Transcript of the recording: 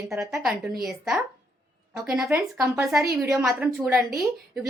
తర్వాత కంటిన్యూ చేస్తా. ఓకేనా ఫ్రెండ్స్? కంపల్సరీ ఈ వీడియో మాత్రం చూడండి.